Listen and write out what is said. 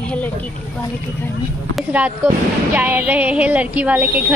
है लड़की वाले के घर में। इस रात को हम जा रहे हैं लड़की वाले के घर।